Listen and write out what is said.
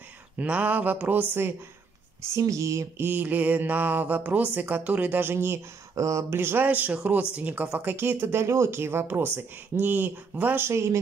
на вопросы семьи или на вопросы, которые даже не ближайших родственников, а какие-то далекие вопросы, не вашей именно.